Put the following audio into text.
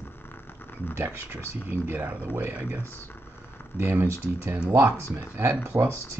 Dexterous. He can get out of the way, I guess. Damage D10. Locksmith. Add +2.